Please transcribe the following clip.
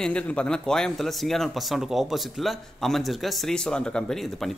எங்கே இருக்குன்னு பார்த்தீங்கன்னா கோயம்புத்தூர்ல சிங்காநல்லூர் பஸ் ஸ்டாண்டுக்கு ஆப்போசிட்டில் அமைஞ்சிருக்க ஸ்ரீ சோலான்ற கம்பெனி இது பண்ணி.